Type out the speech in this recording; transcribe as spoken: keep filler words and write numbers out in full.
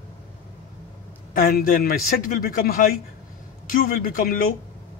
And then my set will become high, Q will become low.